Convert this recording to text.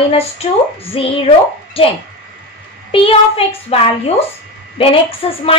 -2, 0, 10. P of x values when x is